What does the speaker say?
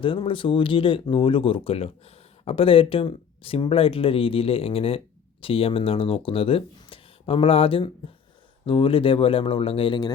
നമ്മൾ സൂചിയിൽ നൂല് കോർക്കുമല്ലോ, അപ്പോൾ അത് ഏറ്റവും സിമ്പിളായിട്ടുള്ള രീതിയിൽ എങ്ങനെ ചെയ്യാമെന്നാണ് നോക്കുന്നത്. നമ്മളാദ്യം നൂല് ഇതേപോലെ നമ്മൾ ഉള്ളം കയ്യിലിങ്ങനെ.